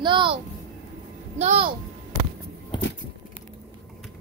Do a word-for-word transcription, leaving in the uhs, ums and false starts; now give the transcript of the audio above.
No. No.